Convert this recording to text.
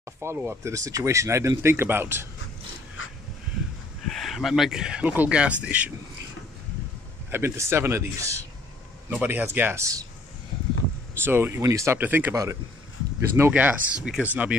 A follow-up to the situation I didn't think about. I'm at my local gas station. I've been to 7 of these. Nobody has gas. So when you stop to think about it, there's no gas because it's not being